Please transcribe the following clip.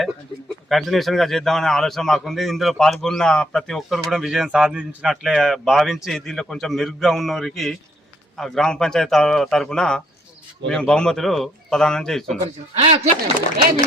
కంటిన్యూషన్గా చేద్దామనే ఆలోచన మాకుంది. ఇందులో పాల్గొన్న ప్రతి ఒక్కరు కూడా విజయం సాధించినట్లే భావించి దీనిలో కొంచెం మెరుగ్గా ఉన్న వారికి ఆ గ్రామ పంచాయతీ తరఫున మేము బహుమతులు ప్రదానం చేస్తున్నాం.